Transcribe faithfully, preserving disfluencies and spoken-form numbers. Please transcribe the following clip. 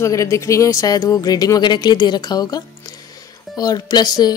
वगैरह दिख रही हैं, शायद वो ग्रेडिंग वगैरह के लिए दे रखा होगा। और प्लस।